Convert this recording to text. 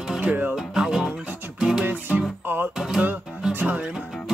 Girl, I want to be with you all of the time.